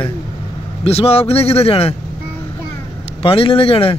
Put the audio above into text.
बिस्मा, आपने किधर जाना है? पानी लेने जाना है।